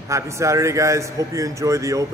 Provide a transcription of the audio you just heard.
Happy Saturday, guys. Hope you enjoy the Open.